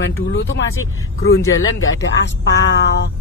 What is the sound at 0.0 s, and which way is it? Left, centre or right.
Speech, left.